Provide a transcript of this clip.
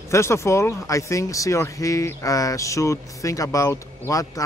First of all, I think she or he should think about what